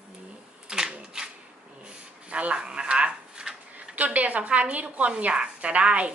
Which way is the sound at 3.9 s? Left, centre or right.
Right.